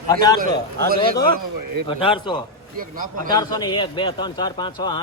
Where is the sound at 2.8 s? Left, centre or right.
Right.